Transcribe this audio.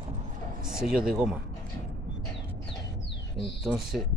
Sellos de goma. Entonces.